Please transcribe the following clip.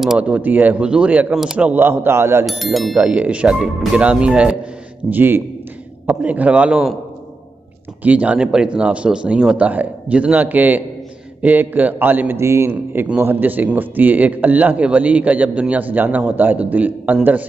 मौत होती है। हुज़ूर अकरम सल्लल्लाहु तआला अलैहि वसल्लम का ये इरशाद गिरामी है। जी, अपने घर वालों की जाने पर इतना अफसोस नहीं होता है जितना कि एक आलिम दीन, एक मुहद्दिस, एक मुफ्ती, एक अल्लाह के वली का जब दुनिया से जाना होता है तो दिल अंदर से।